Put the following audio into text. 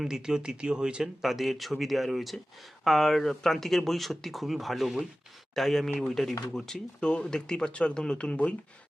দ্বিতীয়, তৃতীয় হয়েছেন তাদের ছবি দেওয়া রয়েছে। আর প্রান্তিকের বই সত্যি খুবই ভালো বই, তাই আমি এই বইটা রিভিউ করছি। তো দেখতেই পাচ্ছ একদম নতুন বই।